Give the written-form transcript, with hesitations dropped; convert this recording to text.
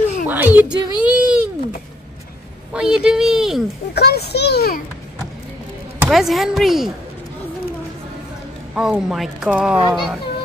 What are you doing? What are you doing? We can't see him. Where's Henry? Oh my God.